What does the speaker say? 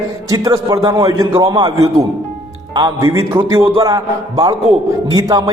ચિત્ર સ્પર્ધાનું આયોજન કરવામાં આવ્યું હતું. આમ વિવિધ કૃતિઓ દ્વારા બાળકો ગીતામય.